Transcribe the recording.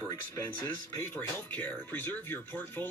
For expenses, pay for health care, preserve your portfolio.